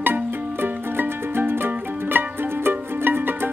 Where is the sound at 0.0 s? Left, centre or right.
Right.